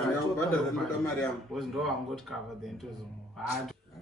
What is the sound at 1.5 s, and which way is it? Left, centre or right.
Speech, centre.